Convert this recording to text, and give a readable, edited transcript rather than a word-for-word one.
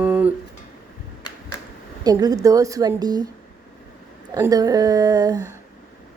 எங்களுக்கு தோஸ்த் வண்டி அந்த.